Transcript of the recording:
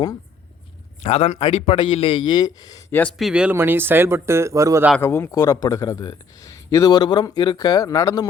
அதன் அடிப்படையிலேயே SP Velumani செயல்பட்டு வருவதாகவும் கூறப்படுகிறது. இது ஒருபுறம் இருக்க, நடந்து.